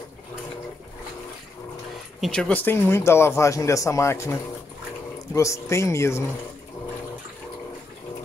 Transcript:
Gente, eu gostei muito da lavagem dessa máquina. Gostei mesmo.